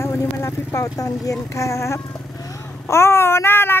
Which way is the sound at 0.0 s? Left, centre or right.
Left.